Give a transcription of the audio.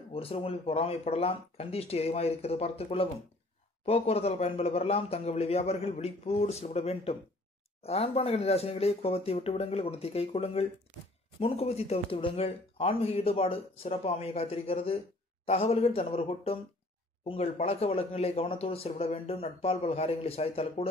ஒரு சில உங்களில் பொறாமைப்படலாம். கந்திஷ்டி அதிகமாக இருக்கிறது, பார்த்துக் கொள்ளவும். போக்குவரத்தால் பயன்பெற பெறலாம். தங்க விலை வியாபாரிகள் விழிப்போடு செயல்பட வேண்டும். அன்பான கன்னிராசினிகளே, கோபத்தை விட்டுவிடுங்கள், குணத்தை கை கொள்ளுங்கள், முன்கோபத்தை தவிர்த்து விடுங்கள். ஆன்மீக ஈடுபாடு சிறப்பாக அமைய காத்திருக்கிறது. தகவல்கள் தனவர் கூட்டும். உங்கள் பழக்க வழக்கங்களை கவனத்தோடு செயல்பட வேண்டும். நட்பால் பல காரியங்களை சாய்த்தால் கூட.